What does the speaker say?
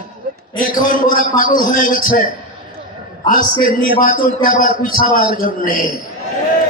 এখন ওরা পাগল হয়ে গেছে আজকের নির্বাচনকে আবার পিছাবার জন্যে।